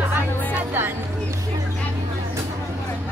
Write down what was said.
I said that.